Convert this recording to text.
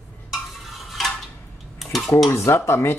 Ficou exatamente